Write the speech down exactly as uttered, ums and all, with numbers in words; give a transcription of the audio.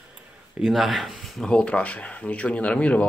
И на Gold Rush. Ничего не нормировал.